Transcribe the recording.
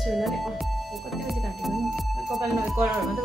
होला नि। कति कति काटेको नि कपालमा कलर मात्रै।